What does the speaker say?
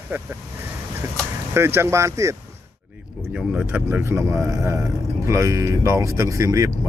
ធ្វើអញ្ចឹងបានទៀត។ នេះពួកខ្ញុំនៅស្ថិតនៅក្នុងផ្លូវដងស្ទឹងសៀមរាប។